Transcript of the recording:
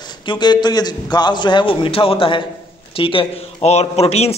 क्योंकि एक तो ये घास जो है वो मीठा होता है, ठीक है, और प्रोटीन।